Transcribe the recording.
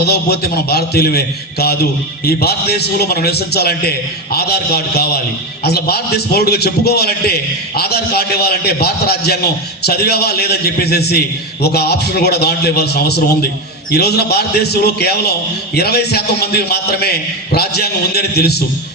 చదవకపోతే మనం భారతీయులమే కాదు. ఈ భారతదేశంలో మనం నివసించాలంటే ఆధార్ కార్డు కావాలి. అసలు భారతదేశ పౌరుడిగా చెప్పుకోవాలంటే ఆధార్ కార్డు ఇవ్వాలంటే భారత రాజ్యాంగం చదివావా లేదని చెప్పేసి ఒక ఆప్షన్ కూడా దాంట్లో ఇవ్వాల్సిన అవసరం ఉంది. ఈ రోజున భారతదేశంలో కేవలం 20% మందికి మాత్రమే రాజ్యాంగం ఉందని తెలుసు.